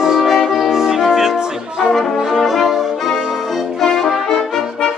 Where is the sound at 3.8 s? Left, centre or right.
Centre.